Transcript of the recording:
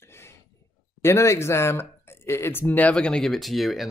In an exam, it's never going to give it to you in